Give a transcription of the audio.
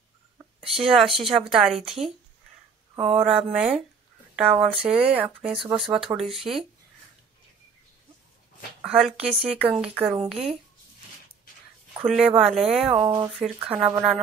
शीशा बता रही थी। और अब मैं टॉवल से अपने सुबह सुबह थोड़ी सी हल्की सी कंघी करूँगी, खुले बाल है और फिर खाना बनाना।